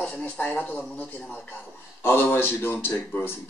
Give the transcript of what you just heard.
En esta era todo el mundo tiene mal karma. Otherwise, you don't take birth in